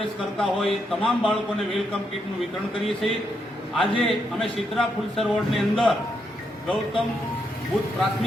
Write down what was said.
કરતા હોય એ તમામ બાળકોને welcome કીટનું વિતરણ કરીએ છીએ. આજે અમે ચિત્રા ફુલસર વોર્ડની અંદર ગૌતમ બુદ્ધ પ્રાથમિક.